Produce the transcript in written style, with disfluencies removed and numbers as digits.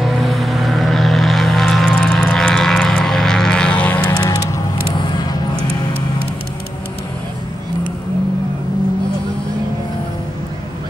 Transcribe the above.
(no speech)